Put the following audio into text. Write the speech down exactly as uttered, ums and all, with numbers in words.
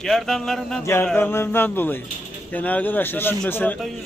Gerdanlarından dolayı. Gerdanlarından dolayı. Yani arkadaşlar şimdi mesela Çikolata yüz.